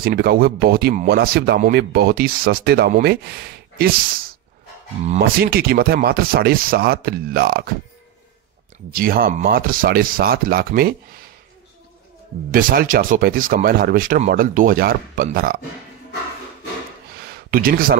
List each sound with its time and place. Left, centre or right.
0.0 s speech: right
8.9 s speech: right
12.5 s speech: right
17.5 s speech: right